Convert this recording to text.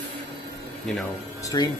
You know, stream.